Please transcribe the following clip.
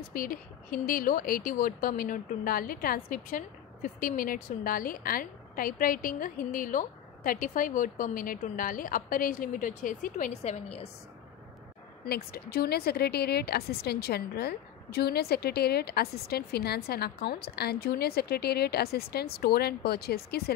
Speed హిందీలో 80 word per minute ఉండాలి, transcription 50 minutes ఉండాలి and type writing హిందీలో 35 word per minute ఉండాలి. Upper age limit వచ్చేసి 27 years. Next, junior secretariat assistant general, junior secretariat assistant finance and accounts and junior secretariat assistant store and పర్చేస్కి.